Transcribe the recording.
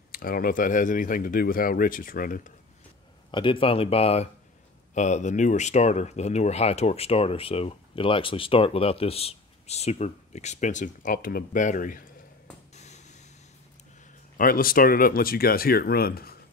I don't know if that has anything to do with how rich it's running. I did finally buy the newer starter, the newer HiTorque starter, so it'll actually start without this super expensive Optima battery. All right, let's start it up and let you guys hear it run.